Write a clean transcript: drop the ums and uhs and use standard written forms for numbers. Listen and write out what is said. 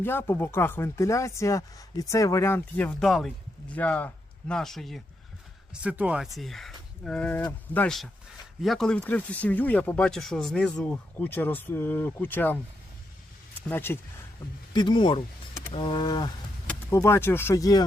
По боках вентиляція, і цей варіант є вдалий для нашої ситуації. Далі. Я коли відкрив цю сім'ю, я побачив, що знизу куча, значить, підмору. Побачив, що є.